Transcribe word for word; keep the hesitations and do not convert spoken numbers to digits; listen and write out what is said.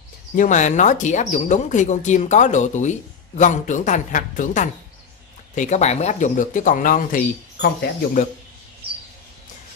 Nhưng mà nó chỉ áp dụng đúng khi con chim có độ tuổi gần trưởng thành hoặc trưởng thành thì các bạn mới áp dụng được, chứ còn non thì không thể áp dụng được.